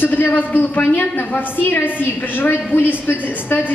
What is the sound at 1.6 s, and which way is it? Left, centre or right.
A woman's voice, left.